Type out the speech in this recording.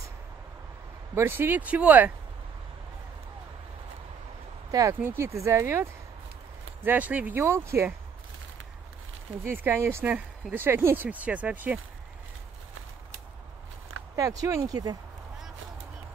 Борщевик чего? Так, Никита зовет. Зашли в елки. Здесь, конечно, дышать нечем сейчас вообще. Так, чего, Никита?